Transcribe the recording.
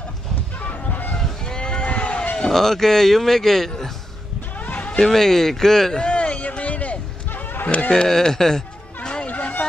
Okay, you make it. You make it good. Yeah, you made it. Okay.